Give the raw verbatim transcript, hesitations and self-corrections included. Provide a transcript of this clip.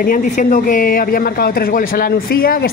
Venían diciendo que había marcado tres goles a la Nucía, que